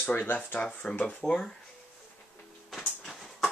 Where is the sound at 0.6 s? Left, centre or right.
Left.